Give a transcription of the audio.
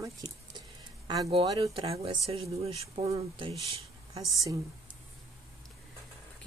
Aqui. Agora, eu trago essas duas pontas assim. Porque